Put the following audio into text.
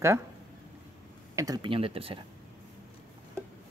Acá entra el piñón de tercera.